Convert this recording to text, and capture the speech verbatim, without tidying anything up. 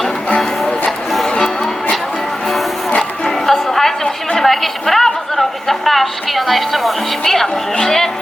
To słuchajcie, musimy chyba jakieś brawo zrobić dla Fraszki. Ona jeszcze może śpi, a może już nie.